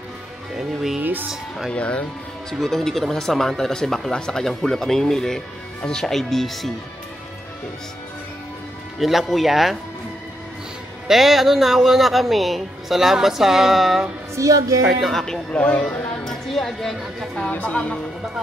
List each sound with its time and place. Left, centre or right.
0.6 s speech: centre
1.7 s a woman's voice: left
2.6 s speech: centre
9.0 s speech: centre
11.1 s speech: centre
14.3 s speech: right
15.0 s speech: centre
15.5 s a woman's voice: left
16.3 s a woman's voice: centre
17.5 s a woman's voice: left